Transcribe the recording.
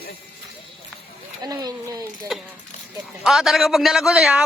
Ano yun dyan ah? Ah, talaga pag nalagot ay.